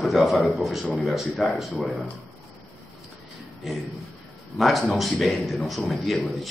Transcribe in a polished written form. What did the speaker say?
Poteva fare il professore universitario se voleva. Marx non si vende, non so come dirlo, dice.